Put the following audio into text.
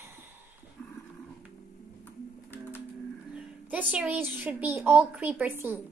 This series should be all creeper themed.